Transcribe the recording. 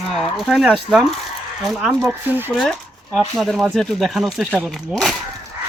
উঠাই নিয়ে আসলাম। এখন আনবক্সিং করে আপনাদের মাঝে একটু দেখানোর চেষ্টা করবো।